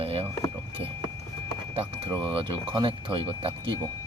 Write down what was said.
이렇게 딱 들어가가지고 커넥터 이거 딱 끼고.